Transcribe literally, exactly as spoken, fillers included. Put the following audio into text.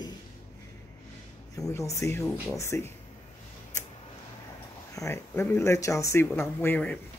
And we're gonna see who we're gonna see. All right, let me let y'all see what I'm wearing.